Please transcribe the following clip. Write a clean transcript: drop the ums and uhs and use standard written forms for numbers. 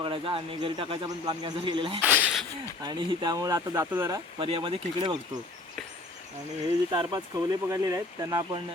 पकडायचा आणि घरी टाकायचा पण प्लॅन कॅन्सल केलेला आहे. आणि त्यामुळे आता जातो जरा पर्यामध्ये खेकडे बघतो. आणि हे जे 4-5 खवले पकडलेले आहेत त्यांना आपण.